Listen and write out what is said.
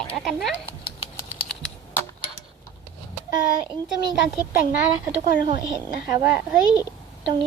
แล้วกันนะ อิงจะมีการทิปแต่งหน้านะคะ ทุกคนคงเห็นนะคะว่า เฮ้ย ตรงนี้